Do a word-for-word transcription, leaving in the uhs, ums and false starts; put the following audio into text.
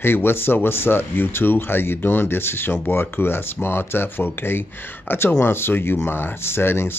Hey, what's up, what's up, YouTube? How you doing? This is your boy Q S Small Tech four K. I just want to show you my settings.